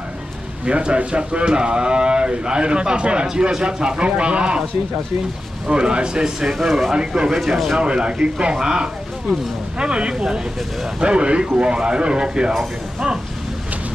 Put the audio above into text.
明仔载才过来，来200块来鸡肉香肠拢有哦。小心小心。好来，谢谢好，啊，你阁有欲食啥货来紧讲哈。黑尾鱼骨。黑尾鱼骨哦，来好，OK 啊，OK。嗯。